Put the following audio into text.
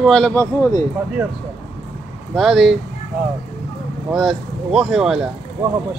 والا په څو دی؟ په 150. دا دی؟ او دا غوښې والا؟ غوښه په.